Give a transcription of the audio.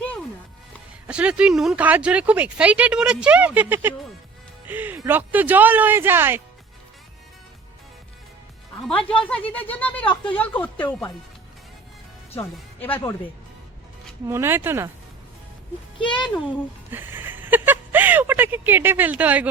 কেউ না। আসলে তুই নুন খাওয়ার জন্য খুব এক্সাইটেড মনে হচ্ছে, রক্ত জল হয়ে যায়। আমার জল সাজিদের জন্য আমি রক্ত জল করতেও পারি। চলো এবার পড়বে। মনে হয় তো না। কেন? ওটাকে কেটে ফেলতে হয়।